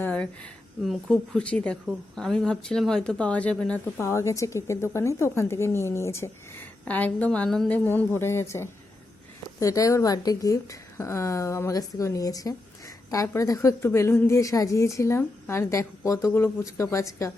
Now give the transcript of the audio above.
আর খুব খুশি। দেখো, আমি ভাবছিলাম হয়তো পাওয়া যাবে না, তো পাওয়া গেছে কেকের দোকানে, তো ওখান থেকে নিয়ে নিয়েছে। একদম আনন্দে মন ভরে গেছে। তো এটাই ওর বার্থডে গিফট, আমার কাছ থেকেও নিয়েছে। তারপরে দেখো একটু বেলুন দিয়ে সাজিয়েছিলাম, আর দেখো কতগুলো পুচকা পাচকা।